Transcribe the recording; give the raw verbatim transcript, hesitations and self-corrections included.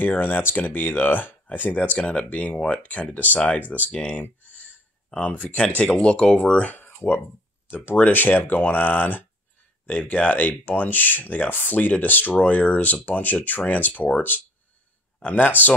Here, and that's gonna be the, I think that's gonna end up being what kind of decides this game. Um, if you kind of take a look over what the British have going on, they've got a bunch, they got a fleet of destroyers, a bunch of transports. I'm not so